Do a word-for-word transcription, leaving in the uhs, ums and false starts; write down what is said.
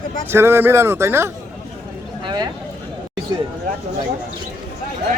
ছেলে মেয়ে মিলানো, তাই না? হ্যাঁ।